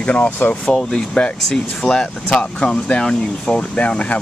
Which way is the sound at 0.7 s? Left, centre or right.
Centre.